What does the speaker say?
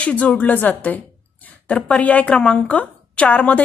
जोडलं जातंय? तर पर्याय क्रमांक 4 मध्ये.